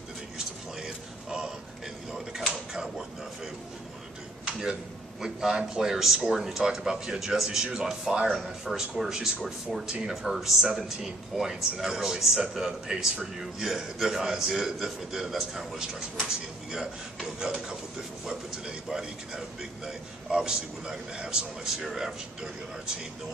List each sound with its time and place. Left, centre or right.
0.7 s a sound: centre
4.5 s tick-tock: centre
5.2 s a man's voice: centre
21.6 s a man's voice: centre